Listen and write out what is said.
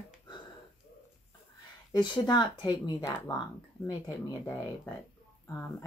It should not take me that long. It may take me a day, but I